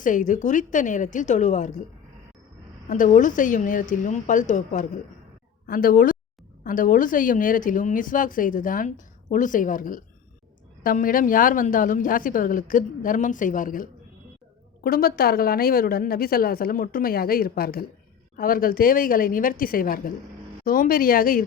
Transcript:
செய்து குறித்த நேரத்தில் தொழுவார்கள். அந்த ஒழு செய்யும் நேரத்திலும் பல் துலப்பார்கள். அந்த ஒழு செய்யும் நேரத்திலும் மிஸ்வாக் செய்துதான் ஒழு செய்வார்கள். தம்மிடம் யார் வந்தாலும் யாசிப்பவர்களுக்கு தர்மம் செய்வார்கள். குடும்பத்தார்கள் அனைவருடன் நபி ஸல்லல்லாஹு அலைஹி வஸல்லம் ஒற்றுமையாக இருப்பார்கள். அவர்கள் தேவைகளை நிவர்த்தி செய்வார்கள். சோம்பேறியாக.